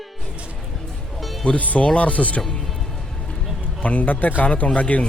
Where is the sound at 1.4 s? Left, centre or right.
Left.